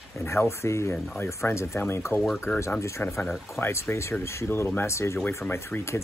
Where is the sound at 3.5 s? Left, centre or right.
Left.